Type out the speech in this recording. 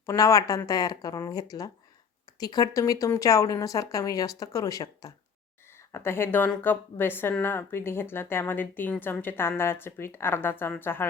पुन्हा वाटण तयार करून घेतलं. तिखट तुम्ही तुमच्या आवडीनुसार कमी जास्त करू शकता. आता हे 2 कप बेसन पीठ घेतलं, त्यामध्ये 3 चमचे तांदळाचं पीठ, अर्धा चमचा हळद.